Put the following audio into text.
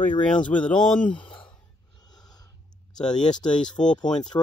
Three rounds with it on. So the SD's 4.3.